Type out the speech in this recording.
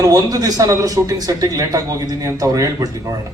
ಒಂದು ದಿವಸನಾದ್ರೂ ಶೂಟಿಂಗ್ ಸೆಟ್ಟಿಗೆ ಲೇಟಾಗಿ ಹೋಗಿದ್ದೀನಿ ಅಂತ ಅವ್ರು ಹೇಳ್ಬಿಡ್ಲಿ ನೋಡೋಣ.